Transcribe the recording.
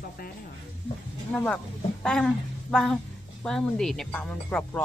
ปอแป๊ะได้เหรอ มันแบบแป้งมันดีดในปากมันกรอบ